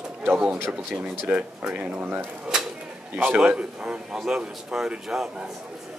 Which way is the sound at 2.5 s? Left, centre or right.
Centre.